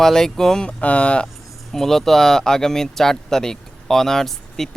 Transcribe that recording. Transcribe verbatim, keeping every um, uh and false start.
আলাইকুম। মূলত আগামী চার তারিখ অনার্স তৃতীয়।